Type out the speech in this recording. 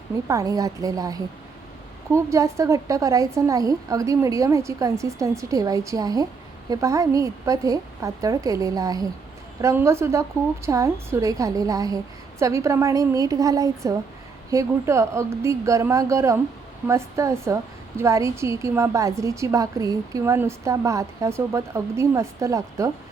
मी पाणी घातलेलं आहे. खूप जास्त घट्ट करायचं नाही, अगदी मीडियम ह्याची कन्सिस्टन्सी ठेवायची आहे. हे पहा, मी इतपत हे पातळ केलेलं आहे. रंगसुद्धा खूप छान सुरेख आलेला आहे. चवीप्रमाणे मीठ घालायचं. हे घुटं अगदी गरमागरम मस्त असं ज्वारीची किंवा बाजरीची भाकरी किंवा नुसता भात ह्यासोबत अगदी मस्त लागतं.